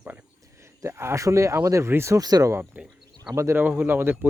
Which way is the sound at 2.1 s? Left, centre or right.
Right.